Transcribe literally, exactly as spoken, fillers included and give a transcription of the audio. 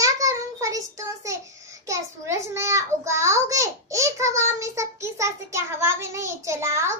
कर उन फरिश्तों से क्या सूरज नया उगाओगे? एक हवा में सबकी सांसें क्या हवा में नहीं चलाओगे?